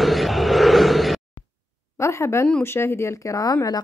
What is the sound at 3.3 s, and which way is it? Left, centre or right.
Speech, left.